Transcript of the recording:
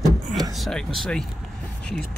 So you can see she's